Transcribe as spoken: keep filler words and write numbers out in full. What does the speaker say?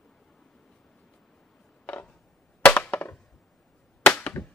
(no speech)